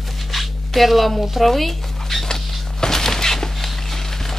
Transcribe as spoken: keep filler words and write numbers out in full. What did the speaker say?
Перламутровый.